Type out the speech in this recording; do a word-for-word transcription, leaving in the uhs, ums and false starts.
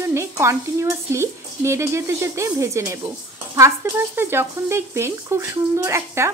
জন্যে কন্টিনিউয়াসলি নেড়ে যেতে যেতে ভেজে নেব। ভাজতে ভাজতে যখন দেখবেন খুব সুন্দর একটা